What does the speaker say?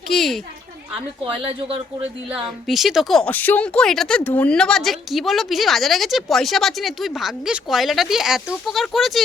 কি? আমি কয়লা জোগাড় করে দিলাম। পিসি তোকে অসংখ্য এটাতে ধন্যবাদ। যে কি বললো পিসি বাজারে গেছে পয়সা বাঁচিয়ে, তুই ভাগ্যিস কয়লাটা দিয়ে এত উপকার করেছিস।